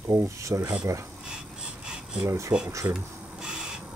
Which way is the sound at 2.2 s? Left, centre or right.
Right.